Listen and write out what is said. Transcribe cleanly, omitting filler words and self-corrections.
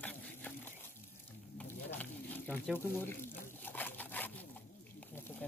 Chong chiu cái mô đi.